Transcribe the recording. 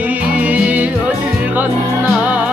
어딜 갔나.